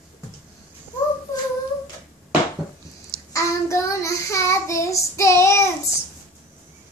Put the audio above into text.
Woo-hoo. I'm gonna have this dance.